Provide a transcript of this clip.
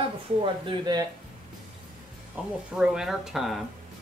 Before I do that, I'm going to throw in our thyme.